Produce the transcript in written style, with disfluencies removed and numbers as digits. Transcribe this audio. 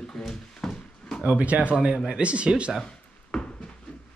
Oh, be careful on here, mate. This is huge though.